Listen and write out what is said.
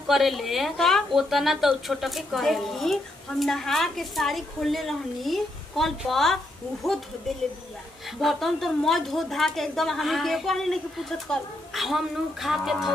करेले उतना तो छोटके करेले। देखी, हम नहा के साड़ी खोलले रहनी कल पर, उहो धो देले बिया। बर्तन तो मैं धो धा के एकदम, हमनी के एको हाली नहीं पूछत कल। हम नु खा के।